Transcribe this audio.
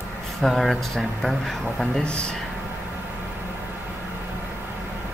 For example, open this.